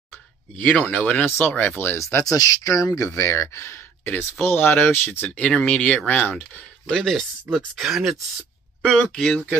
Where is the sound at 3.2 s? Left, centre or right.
Left.